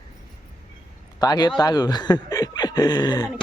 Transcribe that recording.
తాగే తాగు.